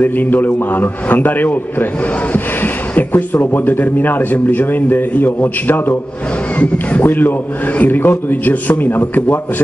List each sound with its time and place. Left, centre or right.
0.0 s speech: left
6.6 s speech: left
7.1 s speech: left